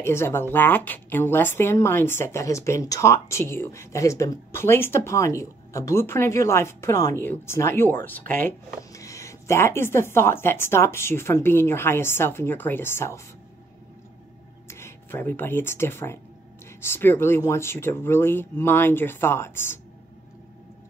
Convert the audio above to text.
Is of a lack and less than mindset that has been taught to you, that has been placed upon you, a blueprint of your life put on you. It's not yours, okay? That is the thought that stops you from being your highest self and your greatest self. For everybody, it's different. Spirit really wants you to really mind your thoughts.